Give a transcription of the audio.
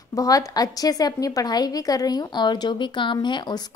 बहुत अच्छे से अपनी पढ़ाई भी कर रही हूँ और जो भी काम है उसको।